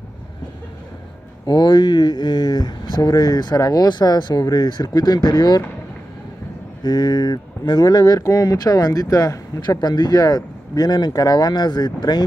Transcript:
Hoy sobre Zaragoza, sobre Circuito Interior, me duele ver cómo mucha bandita, mucha pandilla vienen en caravanas de 30.